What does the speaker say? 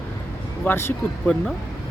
वार्षिक उत्पन्न.